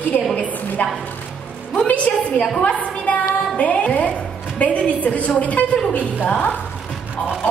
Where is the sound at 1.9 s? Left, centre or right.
Left.